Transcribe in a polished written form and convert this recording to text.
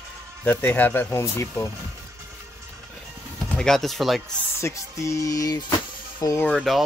that they have at Home Depot. I got this for like $64.